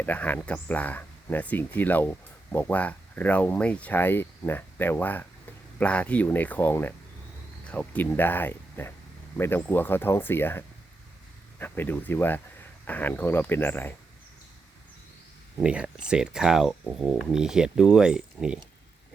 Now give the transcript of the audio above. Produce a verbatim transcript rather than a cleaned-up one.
อาหารกับปลานะสิ่งที่เราบอกว่าเราไม่ใช้นะแต่ว่าปลาที่อยู่ในคลองเนี่ย เขากินได้นะไม่ต้องกลัวเขาท้องเสีย ไปดูที่ว่าอาหารของเราเป็นอะไร นี่ฮะเศษข้าวโอ้โหมีเห็ดด้วยนี่